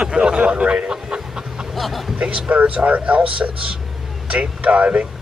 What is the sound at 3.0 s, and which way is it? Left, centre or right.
Speech, right.